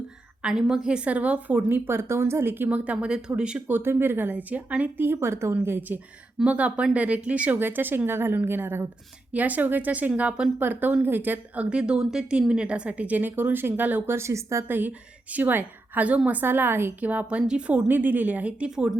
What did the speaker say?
आणि मग हे सर्व फोडणी परतवून झाली की मग त्यामध्ये थोडीशी कोथिंबीर घालायची आणि तीही परतवून घ्यायची. मग आपण डायरेक्टली शेवग्याच्या शेंगा घालून घेणार आहोत. या शेवग्याच्या शेंगा आपण परतवून घ्यायच्यात अगदी 2 ते 3 मिनिटासाठी, जेणेकरून शेंगा लवकर शिजतातही. शिवाय हा जो मसाला आहे किंवा आपण जी फोडणी दिलेली आहे ती फोडणी.